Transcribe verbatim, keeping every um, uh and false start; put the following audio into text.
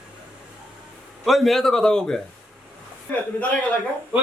ওই মেয়ে তো কথা ওকে। তুমি দাঁড়ায় গেলা কে?